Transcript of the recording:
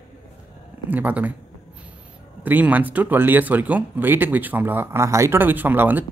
இங்கே பார்த்தோமே, 3 months to 12 years வரைக்கும் வெயிட்டுக்கு which formula. ஆனால் ஹைட்டோட which formula வந்து.